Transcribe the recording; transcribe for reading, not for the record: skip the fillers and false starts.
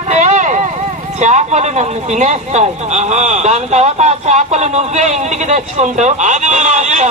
చేపలు నన్ను తినేస్తాయి. దాని తర్వాత ఆ చేపలు నువ్వే ఇంటికి తెచ్చుకుంటావు. ఆదివారం.